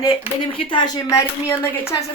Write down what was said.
Benim iki tane şey Meryem'in yanına geçerse.